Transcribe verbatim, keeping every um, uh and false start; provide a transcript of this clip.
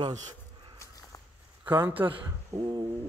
Lancu. Kantar, u.